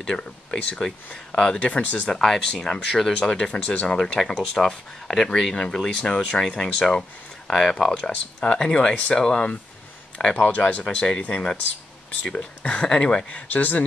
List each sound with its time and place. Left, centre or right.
0.0 s speech: centre
1.6 s speech: left
2.0 s speech: centre; by 3.8 s left
3.8 s speech: centre
6.0 s speech: centre
10.8 s speech: centre
13.5 s speech: left